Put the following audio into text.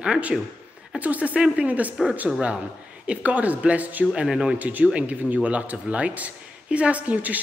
Aren't you? And so it's the same thing in the spiritual realm. If God has blessed you and anointed you and given you a lot of light, He's asking you to